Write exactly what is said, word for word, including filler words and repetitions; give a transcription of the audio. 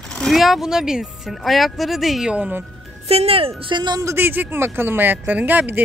Rüya buna binsin. Ayakları değiyor onun. Senin, senin onu da değecek mi bakalım ayakların? Gel bir de.